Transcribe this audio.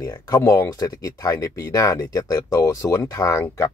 เนี่ยเขามองเศรษฐกิจไทยในปีหน้าเนี่ยจะเติบโตสวนทางกับ